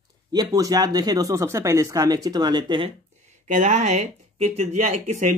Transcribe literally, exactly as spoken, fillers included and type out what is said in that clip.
ये पूछ रहा है। देखिए दोस्तों, सबसे पहले इसका हम एक चित्र बना लेते हैं। कह रहा है कि त्रिज्या इक्कीस।